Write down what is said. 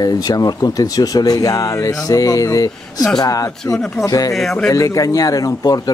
Diciamo, al contenzioso legale, sì, sede, sfratti, cioè, le cagnare non portano.